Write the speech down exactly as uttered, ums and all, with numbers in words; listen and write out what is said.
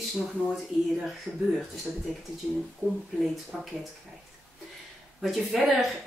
Nog nooit eerder gebeurd. Dus dat betekent dat je een compleet pakket krijgt. Wat je verder